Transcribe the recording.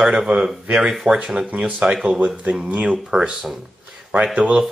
Start of a very fortunate new cycle with the new person, right? The Wheel of